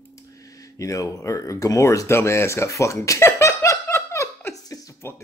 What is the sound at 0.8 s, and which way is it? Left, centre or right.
Speech, left.